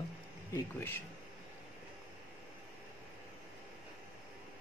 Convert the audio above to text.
Equation.